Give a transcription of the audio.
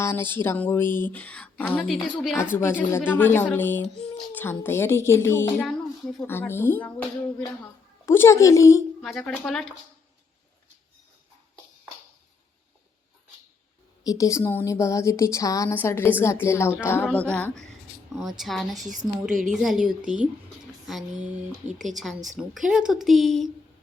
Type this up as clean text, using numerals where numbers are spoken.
अशी रांगोळी, आजूबाजूला दिवे लावले, छान तयारी केली आणि पूजा केली. माझ्याकडे पलट. इथे स्नोने बघा किती छान असा ड्रेस घातलेला होता. बघा, छान अशी स्नो रेडी झाली होती आणि इथे छान स्नो खेळत होती.